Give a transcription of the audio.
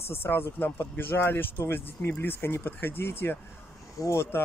Сразу к нам подбежали, что вы с детьми близко не подходите. Вот.